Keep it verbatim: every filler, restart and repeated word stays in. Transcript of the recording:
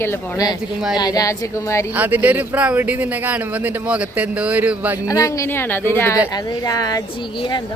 പോണേ? രാജകുമാരി. രാജകുമാരി. അതിന്റെ ഒരു പ്രൗഢി നിന്നെ കാണുമ്പോ നിന്റെ മുഖത്ത് എന്തോ ഒരു ഭംഗി. അതങ്ങനെയാണ്. അത് രാ- അത് രാജകീയ എന്താ.